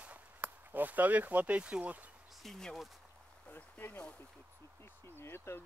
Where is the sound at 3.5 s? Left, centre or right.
Left.